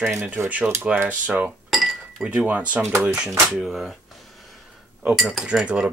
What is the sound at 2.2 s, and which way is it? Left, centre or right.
Speech, right.